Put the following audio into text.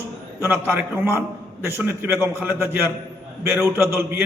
জনাব তারেক রহমান, দেশনেত্রী বেগম খালেদা জিয়ার বেড়ে ওঠা দল।